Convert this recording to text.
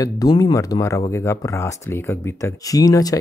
دومی مردم ءَ روگ ءِ گپ راست لیکگ بیتگ۔ چین ءَ چہ۔